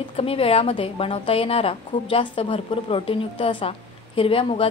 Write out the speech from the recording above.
कमी वेळामध्ये बनवता येणारा खूप जास्त भरपूर प्रोटीनयुक्त असा हिरव्या मुगाचा.